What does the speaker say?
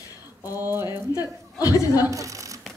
예, 혼자, 죄송합니다.